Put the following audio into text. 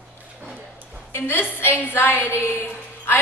In this anxiety, I